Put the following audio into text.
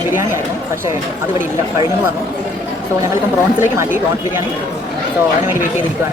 ബിരിയാണി ആയിരുന്നു, പക്ഷേ അതിവിടെ ഇല്ല, കഴിഞ്ഞെന്ന് പറഞ്ഞു. സോ ഞങ്ങളിപ്പം പ്രോൺസിലേക്ക് മാറ്റി, പ്രോൺസ് ബിരിയാണി. സോ അതിന് വേണ്ടി വെയിറ്റ് ചെയ്തിരിക്കുകയാണ്.